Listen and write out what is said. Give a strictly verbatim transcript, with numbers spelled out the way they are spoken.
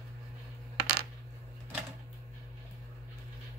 (no speech)